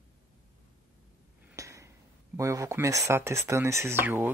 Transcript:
Bom, eu vou começar testando esses diodos.